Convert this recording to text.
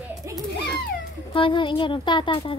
هون هون يا تعا تعا تعا.